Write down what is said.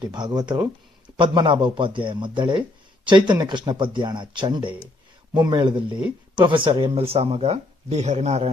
ಭಾಗವತರು, ಪದ್ಮನಾಭ ಉಪಾಧ್ಯಾಯ ಮದ್ದಳೆ, ಚೈತನ್ಯ Krishna Padyana ಚಂಡೆ. ಮುಮ್ಮೇಳದಲ್ಲಿ professor ML Samaga, D Harinarayana.